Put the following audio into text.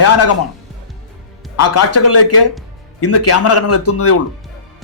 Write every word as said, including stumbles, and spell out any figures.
ഭയാനകമാണ്. ആ കാഴ്ചകളിലേക്ക് ഇന്ന് ക്യാമറ കണ്ണുകൾ എത്തുന്നതേ ഉള്ളൂ.